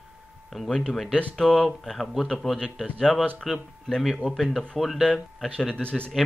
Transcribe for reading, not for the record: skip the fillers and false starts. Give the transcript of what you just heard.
I'm going to my desktop. I have got the project as JavaScript. Let me open the folder. Actually, this is